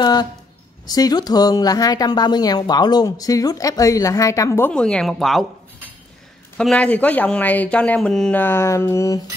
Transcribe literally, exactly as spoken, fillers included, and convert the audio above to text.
Uh, Sirius thường là hai trăm ba mươi ngàn một bộ luôn, Sirius ép i là hai trăm bốn mươi ngàn một bộ. Hôm nay thì có dòng này cho anh em mình uh,